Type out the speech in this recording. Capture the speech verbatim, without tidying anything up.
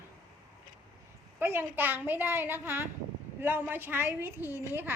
ก็ยังกางไม่ได้นะคะ เรามาใช้วิธีนี้ค่ะ